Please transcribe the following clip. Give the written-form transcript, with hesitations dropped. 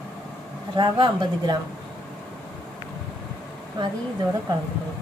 ரவை 50 கிராம், அதையும் இதோட கலந்துக்கணும்.